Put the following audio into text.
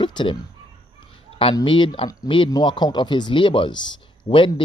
Afflicted him, and made no account of his labors. When